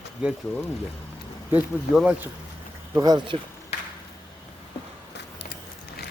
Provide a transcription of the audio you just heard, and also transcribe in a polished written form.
Geç oğlum, geç. Geç, bu yola çık. Yukarı çık.